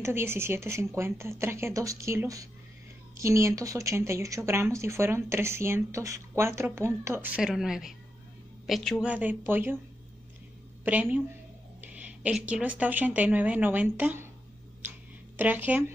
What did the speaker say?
117.50. Traje 2 kilos 588 gramos y fueron 304.09. Pechuga de pollo premium. El kilo está 89.90. Traje